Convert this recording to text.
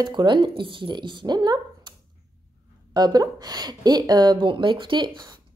Colonne, ici, ici même là. Hop là. Et bon, bah écoutez,